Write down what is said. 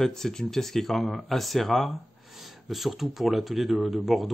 C'est une pièce qui est quand même assez rare, surtout pour l'atelier de Bordeaux.